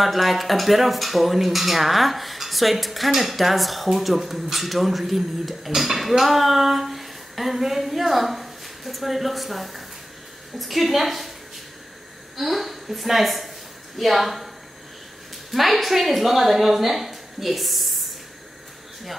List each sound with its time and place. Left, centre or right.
0.0 s speech: centre
12.4 s speech: centre
15.5 s speech: centre